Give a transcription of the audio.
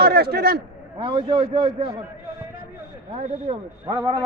রেস্টে দেন। হ্যাঁ, হয়েছে হয়েছে হয়েছে এখন। হ্যাঁ, এটা দিয়ে হবে।